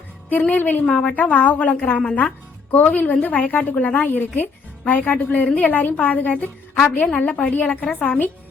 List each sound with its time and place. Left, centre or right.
0.5 s a woman's voice: left
0.9 s a woman's voice: left
6.3 s a woman's voice: left